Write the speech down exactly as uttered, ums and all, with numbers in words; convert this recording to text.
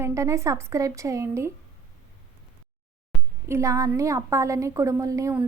వెంటనే సబ్స్క్రైబ్ చేయండి. ఇలా అన్ని అప్పాలని, కుడుముల్ని.